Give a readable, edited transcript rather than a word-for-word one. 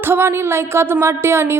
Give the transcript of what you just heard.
થવાની લાયકાત માટે.